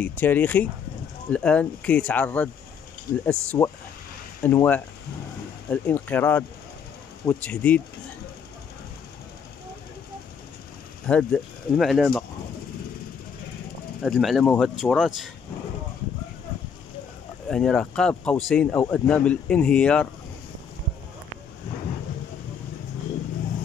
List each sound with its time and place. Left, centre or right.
0.0 s speech: centre
11.1 s speech: centre
14.0 s speech: centre
17.5 s speech: centre